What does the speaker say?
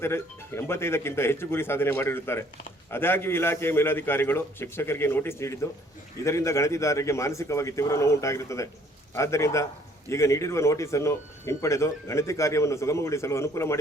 85ಕ್ಕಿಂತ ಹೆಚ್ಚು ಗುರಿ ಸಾಧನೆ ಮಾಡಿರುತ್ತಾರೆ. ಆದಾಗ್ಯೂ ಇಲಾಖೆಯ ಮೇಲಧಿಕಾರಿಗಳು ಶಿಕ್ಷಕರಿಗೆ ನೋಟಿಸ್ ನೀಡಿದ್ದು, ಇದರಿಂದ ಗಣತಿದಾರರಿಗೆ ಮಾನಸಿಕವಾಗಿ ತೀವ್ರ ನೋವು ಉಂಟಾಗಿರುತ್ತದೆ. ಆದ್ದರಿಂದ ಈಗ ನೀಡಿರುವ ನೋಟಿಸನ್ನು ಹಿಂಪಡೆದು ಗಣತಿ ಕಾರ್ಯವನ್ನು ಸುಗಮಗೊಳಿಸಲು ಅನುಕೂಲ ಮಾಡಿ.